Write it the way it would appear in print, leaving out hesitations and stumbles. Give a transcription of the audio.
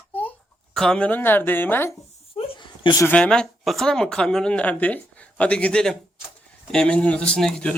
Kamyonun nerede Eymen? Yusuf Eymen. Bakalım mı kamyonun nerede? Hadi gidelim. Eymen'in odasına gidiyoruz.